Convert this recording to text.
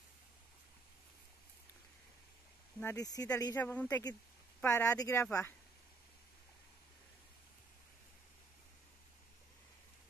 Na descida ali já vamos ter que parar de gravar.